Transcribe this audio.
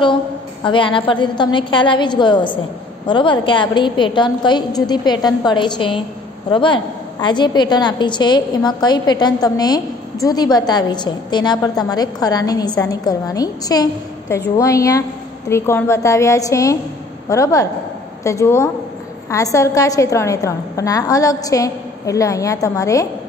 હવે આના પરથી તો તમને ખ્યાલ આવી જ ગયો હશે, બરોબર, કે આપણી પેટર્ન કઈ જુદી પેટર્ન પડે છે, બરોબર? આ જે પેટર્ન આપી છે એમાં કઈ પેટર્ન તમને જુદી બતાવી છે તેના પર તમારે ખરાની નિશાની કરવાની છે. તો જુઓ, અહીંયા ત્રિકોણ બતાવ્યા છે, બરોબર? તો જુઓ, આ સરખા છે ત્રણે ત્રણ, પણ આ અલગ છે, એટલે અહીંયા તમારે.